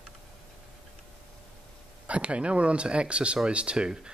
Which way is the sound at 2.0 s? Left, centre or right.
Right.